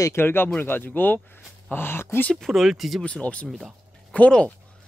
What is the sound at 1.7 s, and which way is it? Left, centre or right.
Speech, left.